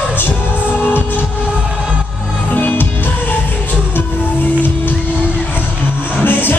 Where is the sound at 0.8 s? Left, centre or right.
Left.